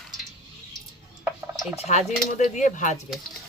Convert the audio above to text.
এই ঝাঁঝরির মধ্যে দিয়ে ভাজবে।